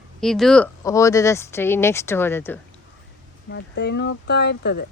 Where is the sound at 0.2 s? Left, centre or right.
Centre.